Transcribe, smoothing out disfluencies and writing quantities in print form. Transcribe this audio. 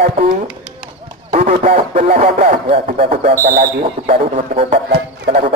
Lagi 17-18 ya, tinggal satu angka lagi kembali nomor 4 melakukan.